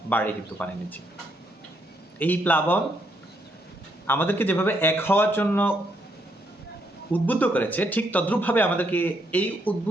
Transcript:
বাড়ে কিন্তু পানির নিচে। এই প্লাবন আমাদেরকে যেভাবে এক হওয়ার জন্য উদ্বুদ্ধ করেছে, ঠিক তদ্রূপভাবে আমাদেরকে এই।